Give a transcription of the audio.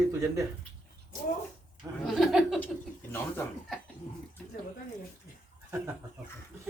ตู้เย็นเด้อ กินน้องจัง